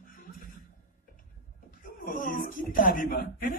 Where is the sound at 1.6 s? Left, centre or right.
Left.